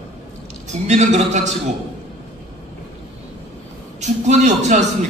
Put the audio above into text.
국민은 그렇다 치고 주권이 없지 않습니까?